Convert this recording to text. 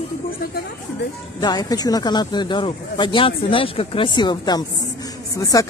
Ты будешь на канатке, да? Да, я хочу на канатную дорогу. Подняться, знаешь, как красиво там свысока.